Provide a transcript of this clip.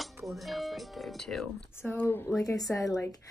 Fold it up right there too. So like I said, like